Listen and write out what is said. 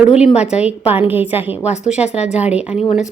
कडुलिंबाचं एक पान घ्यायचं आहे. वास्तुशास्त्रात झाडे आणि वनस्पती.